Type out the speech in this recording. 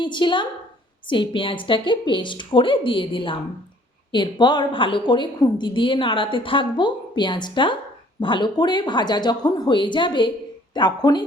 নিয়েছিলাম, সেই পেঁয়াজটাকে পেস্ট করে দিয়ে দিলাম। এরপর ভালো করে খুন্তি দিয়ে নাড়াতে থাকবো। পেঁয়াজটা ভালো করে ভাজা যখন হয়ে যাবে তখনই।